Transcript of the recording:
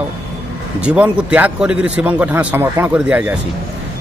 ଜୀବନକୁ ତ୍ୟାଗ କରିକିରି ଶିବଙ୍କ ଠାନେ ସମର୍ପଣ କରି ଦିଆଯାଏସି।